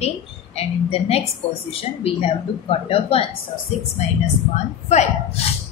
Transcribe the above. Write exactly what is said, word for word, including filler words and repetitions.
And in the next position we have to cut a one. So six minus one, five.